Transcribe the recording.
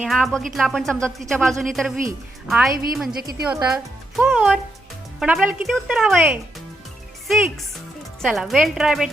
हा बघितला आपण समजा तिच्या बाजूनी तर V, I V म्हणजे किती होतं? 4. पण आपल्याला किती उत्तर हवंय? 6. चला, वेल ट्राय बेटा.